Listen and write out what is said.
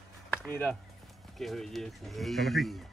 Mira, qué belleza.